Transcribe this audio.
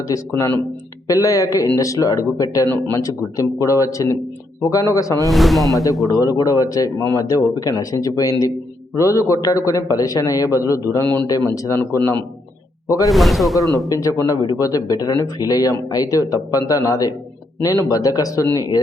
తీసుకున్నాను. పెళ్ళయ్యాక ఇండస్ట్రీలో అడుగుపెట్టాను. మంచి గుర్తింపు కూడా వచ్చింది. ఒకానొక సమయంలో మా మధ్య గొడవలు కూడా వచ్చాయి. మా మధ్య ఓపిక నశించిపోయింది. రోజు కొట్లాడుకుని పరేషాన్ అయ్యే బదులు దూరంగా ఉంటే మంచిదనుకున్నాం. ఒకరి మనసు ఒకరు నొప్పించకుండా విడిపోతే బెటర్ అని ఫీల్ అయ్యాం. అయితే తప్పంతా నాదే. నేను బద్ధకస్తుడిని.